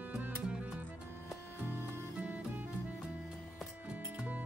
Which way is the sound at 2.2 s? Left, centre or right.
Right.